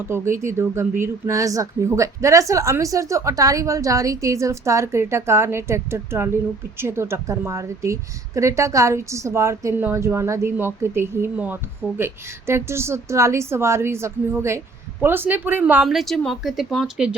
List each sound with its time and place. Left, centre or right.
0.0 s a woman's voice: right
11.3 s speech: right
11.9 s a woman's voice: right
15.8 s speech: centre